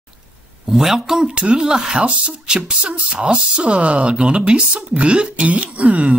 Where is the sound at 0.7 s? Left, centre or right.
Centre.